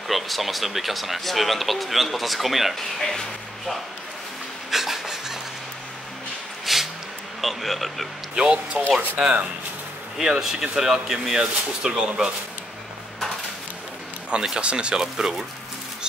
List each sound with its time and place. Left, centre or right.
0.1 s speech: centre
2.7 s speech: centre
4.6 s a sound: centre
6.6 s a sound: centre
7.4 s speech: centre
8.4 s speech: right
10.6 s speech: centre
14.3 s speech: centre
14.6 s speech: right
15.0 s speech: centre